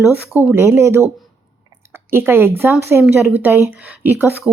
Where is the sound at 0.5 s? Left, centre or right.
Right.